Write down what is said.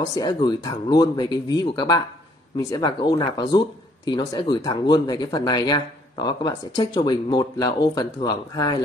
Nó sẽ gửi thẳng luôn về cái ví của các bạn. Mình sẽ vào cái ô nạp và rút thì nó sẽ gửi thẳng luôn về cái phần này nha. Đó, các bạn sẽ check cho mình, một là ô phần thưởng, hai là.